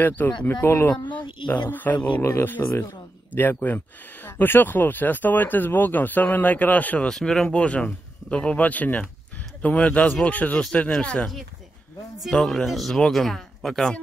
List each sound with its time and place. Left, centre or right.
0.4 s speech: centre
0.7 s speech: left
7.1 s speech: centre